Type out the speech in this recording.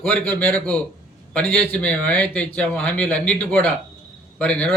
కోరిక మేరకు పనిచేసి మేము ఏమైతే ఇచ్చామో హామీలు అన్నింటినీ కూడా మరి.